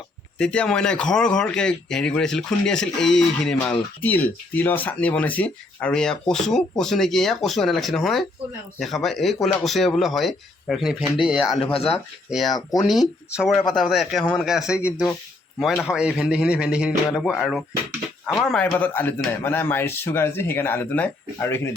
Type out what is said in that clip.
তেতিয়া মইনাই ঘৰ ঘৰকৈ হেৰি কৰি আছিল, খুন্দি আছিল এইখিনি মাল। তিলৰ চাটনি বনাইছে। আৰু এয়া কচু, কচু নেকি? এয়া কচু এনে লাগছে নহয়, দেখা পাই। এই ক'লা কচুৱে বোলে হয়। আৰু এইখিনি ভেন্দি, এয়া আলু ভাজা, এয়া কণী। চবৰে পাতা পাতা একে সমানকৈ আছে, কিন্তু মই নাখাওঁ এই ভেন্দিখিনি। ভেন্দিখিনি নিব লাগিব। আৰু আমাৰ মাইৰ পাতত আলুটো নাই, মানে মাইৰ চুগাৰ যে, সেইকাৰণে আলুটো নাই। আৰু এইখিনি।